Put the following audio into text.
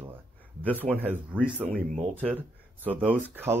This one has recently molted, so those colors.